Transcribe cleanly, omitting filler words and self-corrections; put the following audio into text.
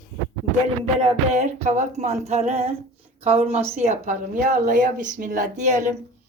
Gelin beraber kabak mantarı kavurması yapalım. Ya Allah ya Bismillah diyelim.